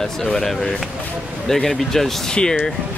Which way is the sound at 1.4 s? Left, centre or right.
Centre.